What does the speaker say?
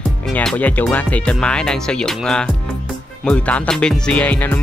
Căn nhà của gia chủ thì trên mái đang sử dụng 18 tấm pin GA.